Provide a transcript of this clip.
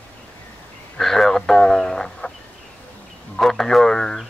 Gerbauve, Gobiol.